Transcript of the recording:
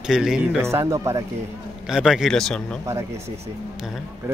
Qué lindo. Y rezando para que... La evangelización, ¿no? Para que sí, sí. Ajá. Pero